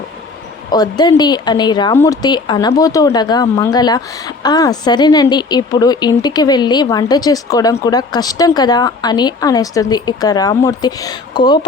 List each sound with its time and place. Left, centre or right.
0.7 s speech: centre